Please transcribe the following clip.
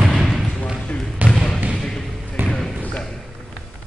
So why don't you take a second.